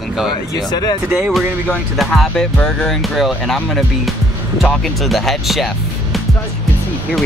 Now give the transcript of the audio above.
Going to. You said it. Today we're gonna be going to the Habit Burger and Grill, and I'm gonna be talking to the head chef. So as you can see, here we